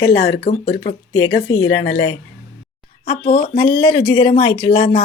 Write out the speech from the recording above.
എല്ലാവർക്കും ഒരു പ്രത്യേക ഫീലാണല്ലേ. അപ്പോൾ നല്ല രുചികരമായിട്ടുള്ള